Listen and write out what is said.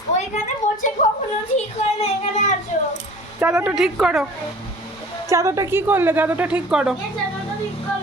ওইখানে বসে কখনো ঠিক হয় না, এখানে আসো। চাদরটা ঠিক করো। চাদরটা কি করলে? চাদরটা ঠিক করো। এই চাদরটা ঠিক করো।